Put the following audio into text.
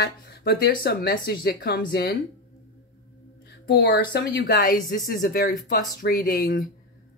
But there's some message that comes in. For some of you guys, this is a very frustrating